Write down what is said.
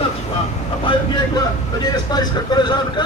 Trwa. A pani biegła, to nie jest pańska koleżanka?